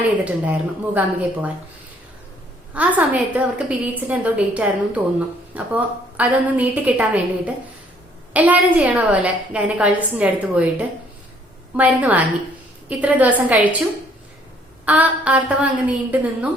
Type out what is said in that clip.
ചെയ്തിട്ടുണ്ടായിരുന്നു മൂകാംബികയിൽ പോവാൻ. ആ സമയത്ത് അവർക്ക് പീരീഡ്സിന്റെ എന്തോ ഡേറ്റ് ആയിരുന്നു എന്ന് തോന്നുന്നു. അപ്പോൾ അതൊന്ന് നീട്ടി കിട്ടാൻ വേണ്ടിയിട്ട് എല്ലാവരും ചെയ്യണ പോലെ ഗൈനക്കോളജിസ്റ്റിന്റെ അടുത്ത് പോയിട്ട് മരുന്ന് വാങ്ങി. ഇത്ര ദിവസം കഴിച്ചു, ആ ആർത്തവം അങ്ങ് നീണ്ടു നിന്നു.